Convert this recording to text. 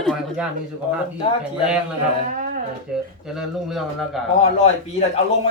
ขอให้คุณย่ามีสุขภาพที่แข็งแรงนะครับ เจริญรุ่งเรืองแล้วก็ พอ100 ปีแล้วเอาลง